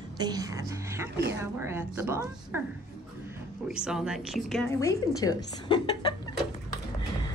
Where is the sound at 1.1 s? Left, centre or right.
Right.